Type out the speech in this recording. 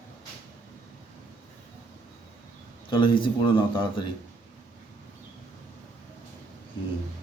চলো হিসু করে নাও তাড়াতাড়ি। হুম।